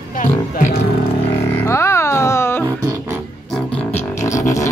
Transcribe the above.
Oh.